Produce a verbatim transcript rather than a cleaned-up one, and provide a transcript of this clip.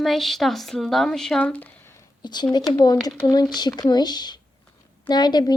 Meşti aslında ama şu an içindeki boncuk bunun çıkmış. Nerede?